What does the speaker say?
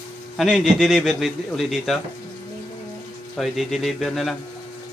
Ano yun, di-deliver ulit dito? O, di-deliver na lang.